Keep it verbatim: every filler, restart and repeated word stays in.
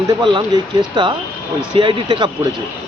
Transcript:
জানতে পারলাম যে এই কেসটা ওই CID take up করেছে।